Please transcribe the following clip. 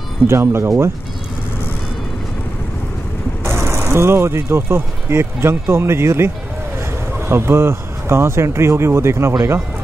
जाम लगा हुआ है। लो जी दोस्तों, एक जंग तो हमने जीत ली, अब कहाँ से एंट्री होगी वो देखना पड़ेगा।